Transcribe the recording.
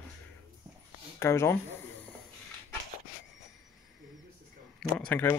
goes on. Right, thank you very much.